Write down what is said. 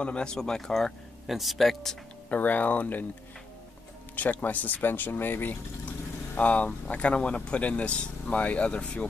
Want to mess with my car, inspect around and check my suspension maybe. I kind of want to put in my other fuel.